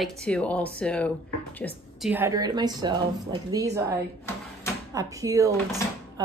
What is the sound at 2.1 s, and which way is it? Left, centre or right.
Speech, centre.